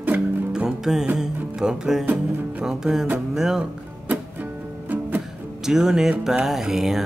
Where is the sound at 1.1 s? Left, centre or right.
Centre.